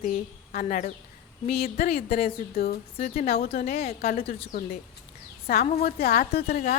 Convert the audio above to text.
అన్నాడు. మీ ఇద్దరు ఇద్దరే సిద్ధు. శృతి నవ్వుతూనే కళ్ళు తుడుచుకుంది. సాంబమూర్తి ఆతృతగా.